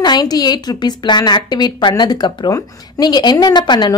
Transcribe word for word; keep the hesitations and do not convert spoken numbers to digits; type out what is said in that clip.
Ninety eight rupees plan activate பண்ணதுக்கு அப்புறம் நீங்க என்னென்ன பண்ணணும்?